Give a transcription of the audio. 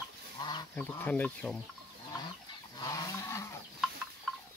ให้ทุกท่านได้ชม